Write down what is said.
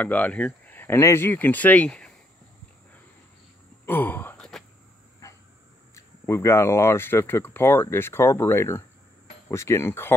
I got here. And as you can see, we've got a lot of stuff took apart. This carburetor was getting